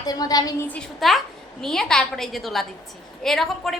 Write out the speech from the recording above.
হাতের মধ্যে আমি নিচে সুতা নিয়ে তারপরে এই যে দোলা দিচ্ছি, এরকম করে।